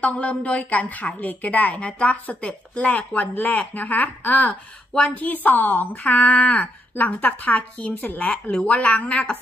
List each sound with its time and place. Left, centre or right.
0.0 s a woman's voice: left
8.3 s speech: centre
8.6 s a woman's voice: left